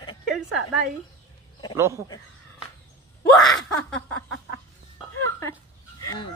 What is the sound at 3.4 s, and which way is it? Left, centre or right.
Laughter, centre.